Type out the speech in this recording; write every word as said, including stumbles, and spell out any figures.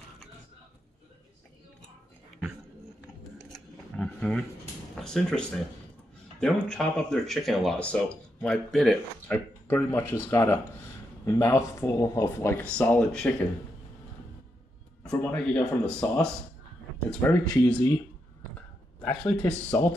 Mm-hmm. It's interesting. They don't chop up their chicken a lot, so when I bit it, I pretty much just got a mouthful of like solid chicken. From what I can get from the sauce, it's very cheesy. It actually tastes salty.